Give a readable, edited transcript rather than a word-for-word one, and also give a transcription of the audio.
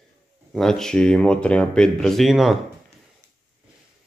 Znači, motor ima 5 brzina.